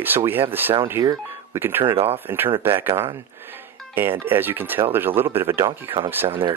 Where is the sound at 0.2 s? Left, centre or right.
Right.